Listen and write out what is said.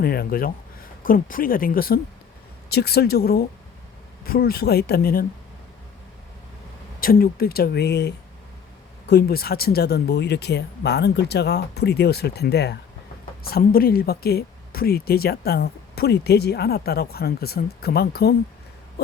이라는 거죠. 그럼 풀이가 된 것은 직설적으로 풀 수가 있다면은 1600자 외에 거의 뭐 4000자든 뭐 이렇게 많은 글자가 풀이되었을 텐데 3분의 1밖에 풀이되지 않았다라고 하는 것은 그만큼.